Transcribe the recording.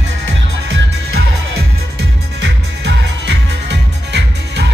(no speech)